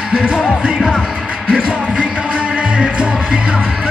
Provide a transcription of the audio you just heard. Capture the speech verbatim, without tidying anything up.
Hip hop सीखा, hip hop सीखा मैंने, हिप हॉप सीखा।